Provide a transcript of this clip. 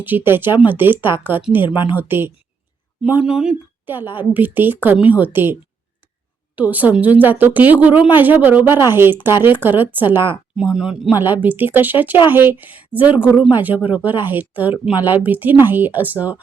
त्याच्यामध्ये ताकद निर्माण होते, म्हणून त्याला भीती कमी होते. तो समजून जातो की गुरु माझ्याबरोबर आहेत, कार्य करत चला, म्हणून मला भीती कशाची आहे? जर गुरु माझ्याबरोबर आहेत तर मला भीती नाही असं.